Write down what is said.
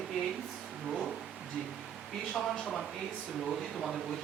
H rho G. P সমান সমান H rho জি। তোমাদের বইতে।